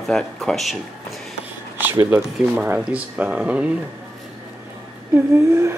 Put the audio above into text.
That question. Should we look through Marley's phone?